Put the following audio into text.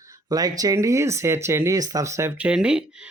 Like చేయండి, share చేయండి, subscribe చేయండి.